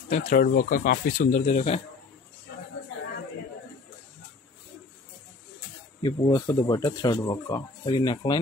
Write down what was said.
Thread work का काफ़ी सुंदर दे रखा है। ये पूरा इसका दुपट्टा थ्रेड वर्क का और ये नेकलाइन।